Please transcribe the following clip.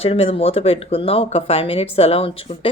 పచ్చడి మీద మూత పెట్టుకుందాం. ఒక 5 మినిట్స్ అలా ఉంచుకుంటే.